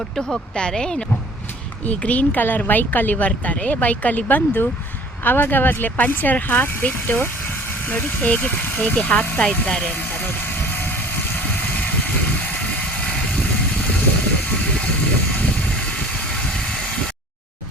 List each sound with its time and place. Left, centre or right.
0.2 s speech: centre
1.8 s speech: left
9.9 s vehicle: left
15.4 s vehicle: left